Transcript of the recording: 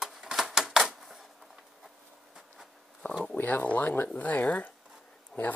Oh, we have alignment there. We have